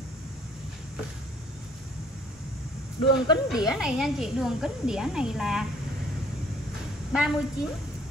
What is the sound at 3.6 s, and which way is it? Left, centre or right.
A woman's voice, centre.